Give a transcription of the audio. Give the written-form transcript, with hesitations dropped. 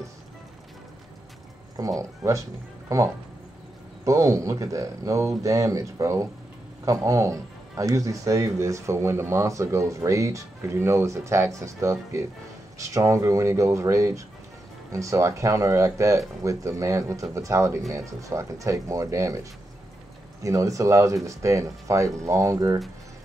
Come on, rush me. Come on. Boom, look at that. No damage, bro. Come on. I usually save this for when the monster goes rage, because you know his attacks and stuff get stronger when he goes rage. And so I counteract that with the vitality mantle, so I can take more damage. You know, this allows you to stay in the fight longer.